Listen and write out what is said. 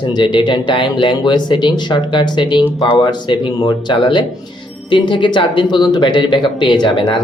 যে date and time, language setting, shortcut setting, power saving mode চালালে 3 থেকে 4 দিন পর্যন্ত ব্যাটারি ব্যাকআপ পেয়ে যাবেন। আর